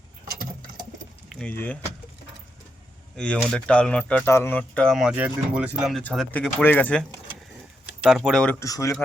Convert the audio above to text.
এই যে আমাদের টাল নটটা মাঝে একদিন বলেছিলাম যে ছাদের থেকে পড়ে গেছে, তারপরে ওর একটু শরীর।